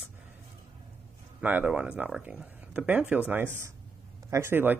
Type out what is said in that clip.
My other one is not working. The band feels nice. I actually like